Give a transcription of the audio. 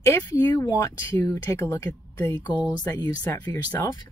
If you want to take a look at the goals that you've set for yourself,